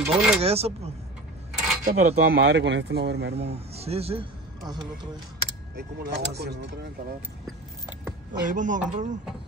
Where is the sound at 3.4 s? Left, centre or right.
Right.